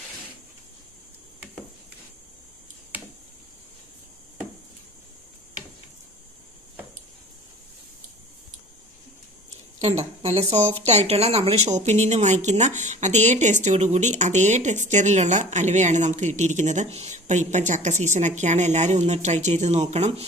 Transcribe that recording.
കണ്ടോ, നല്ല സോഫ്റ്റ് ആയിട്ടുള്ള നമ്മൾ ഷോപ്പിൽ നിന്ന് വാങ്ങിക്കുന്ന അതേ ടേസ്റ്റോടു കൂടി അതേ ടെക്സ്ചറിലുള്ള അലുവയാണ് നമുക്ക് കിട്ടിയിരിക്കുന്നത്. അപ്പോൾ ഇപ്പം ചക്ക സീസണൊക്കെയാണ്, എല്ലാവരും ഒന്ന് ട്രൈ ചെയ്ത് നോക്കണം.